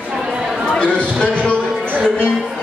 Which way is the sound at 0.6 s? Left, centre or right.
Left.